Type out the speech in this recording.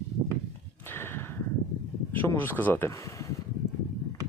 Що можу сказати?